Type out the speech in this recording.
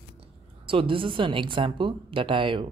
So this is an example that I